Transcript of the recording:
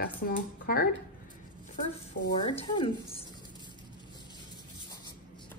Decimal card for 4 tenths.